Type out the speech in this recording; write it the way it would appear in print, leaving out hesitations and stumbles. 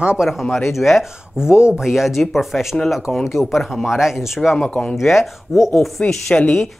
पर हमारे जो है वो भैया जी प्रोफेशनल अकाउंट के ऊपर हमारा इंस्टाग्राम अकाउंट जो है वो ऑफिशियली।